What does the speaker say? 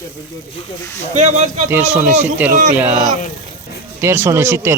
1370 રૂપિયા, 1370.